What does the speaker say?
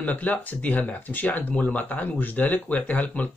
الماكلة تديها معك، تمشي عند مول المطعم يوجدها لك ويعطيها لك من.